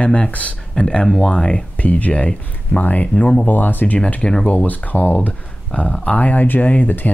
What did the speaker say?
Mx and My pj. My normal velocity geometric integral was called Iij, the